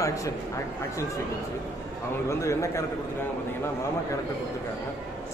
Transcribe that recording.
Action sequence. அவங்களுக்கு வந்து என்ன கேரக்டர் கொடுத்துருக்காங்க பார்த்தீங்கன்னா, மாமா கேரக்டர் கொடுத்துருக்காங்க.